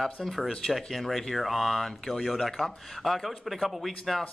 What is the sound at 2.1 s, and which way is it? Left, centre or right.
A man's voice, centre.